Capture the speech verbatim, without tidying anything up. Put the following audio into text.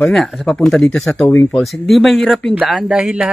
Nga, sa papunta dito sa Towing Falls, hindi mahirap yung daan dahil lahat.